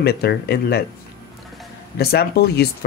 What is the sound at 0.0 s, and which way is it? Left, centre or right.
Speech, left.